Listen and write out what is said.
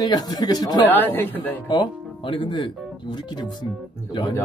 얘기한다니까 집중하고. 야한 얘기한다니까. 어? 아니 근데 우리끼리 무슨 그러니까 야한.